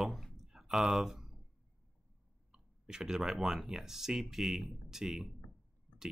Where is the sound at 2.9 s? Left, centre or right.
Centre.